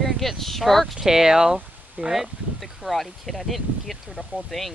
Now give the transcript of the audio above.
Here and get Shark Tale. Yep. I had the Karate Kid. I didn't get through the whole thing.